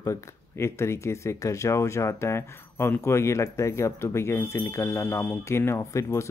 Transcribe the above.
एक तरीके से कर्जा हो जाता है और उनको ये लगता है कि अब तो भैया इनसे निकलना नामुमकिन है। और फिर वो।